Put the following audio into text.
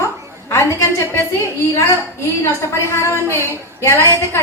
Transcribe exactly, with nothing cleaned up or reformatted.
అందుకని చెప్పేసి ఇలా ఈ నష్టపరిహారాన్ని ఎలా అయితే.